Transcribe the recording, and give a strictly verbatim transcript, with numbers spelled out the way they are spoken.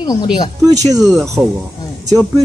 个我的个。搬迁是好个，只要搬。